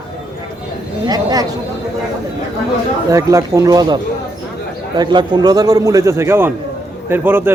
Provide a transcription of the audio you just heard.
1,15,000, 1,15,000 করে মূল্য হইতেছে, কেমন? এরপরও।